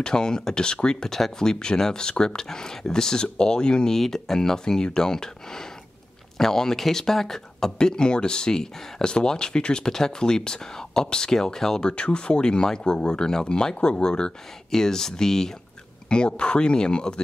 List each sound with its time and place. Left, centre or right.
0.0 s speech: centre
11.8 s speech: left
16.1 s speech: left